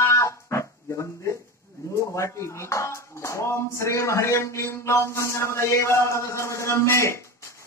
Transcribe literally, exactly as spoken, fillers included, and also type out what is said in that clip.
இது வந்து மூணு வாட்டி ஓம் ஸ்ரீம் ஹரீம் க்ளீம் க்ளௌம் கம் கணபதயே வரவரத சர்வஜனம் மே.